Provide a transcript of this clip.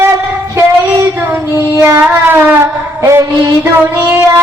সেই দুনিয়া, এই দুনিয়া।